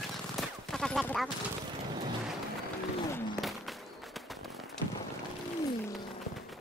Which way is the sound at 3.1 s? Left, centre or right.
Centre.